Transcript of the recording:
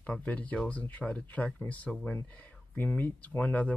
My videos and try to track me, so when we meet one another.